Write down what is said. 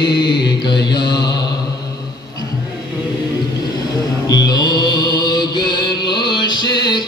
गया। लोग।